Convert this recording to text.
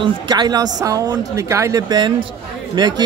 Ein geiler Sound, eine geile Band. Mehr geht.